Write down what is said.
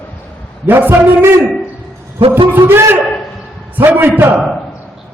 약산면민 고통 속에 살고 있다.